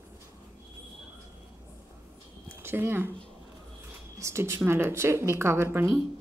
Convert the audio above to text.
சரியா? ஸ்டிச் மேலே வச்சு இப்படி கவர் பண்ணி.